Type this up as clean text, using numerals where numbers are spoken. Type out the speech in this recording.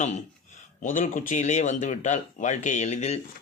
முதல் குச்சியிலேயே வந்துவிட்டால் வாழ்க்கை எளிதில்.